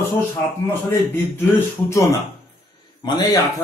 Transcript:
1857 সালে বিদ্রোহের সূচনা, মানে এই।